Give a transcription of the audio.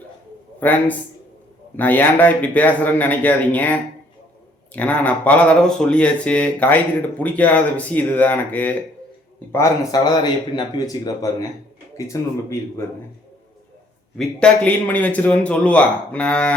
Friends, நான் ஏன்டா இப்படி பேசுகிறேன்னு நினைக்காதீங்க. ஏன்னா நான் பல தடவை சொல்லியாச்சு, காயத்ரிகிட்ட பிடிக்காத விஷயம் இதுதான் எனக்கு. பாருங்கள், சலதாரை எப்படி நப்பி வச்சுக்கிறா பாருங்க. கிச்சன் ரூம் எப்படி இருக்கு பாருங்க. விட்டா க்ளீன் பண்ணி வச்சிருவேன்னு சொல்லுவா. நான்.